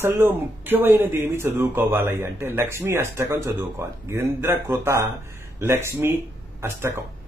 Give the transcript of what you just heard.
మాసంలో ముఖ్యమైనది ఏమి చదువుకోవాలి అంటే లక్ష్మీ అష్టకం చదువుకోవాలి. గిరీంద్రకృత లక్ష్మీ అష్టకం.